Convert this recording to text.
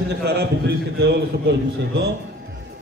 Είναι χαρά που βρίσκεται όλος ο κόσμος εδώ.